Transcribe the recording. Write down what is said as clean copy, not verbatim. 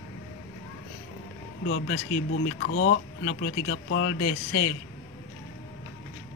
12.000 mikro, 63 volt DC.